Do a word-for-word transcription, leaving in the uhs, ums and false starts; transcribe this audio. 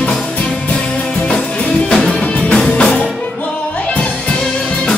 Why?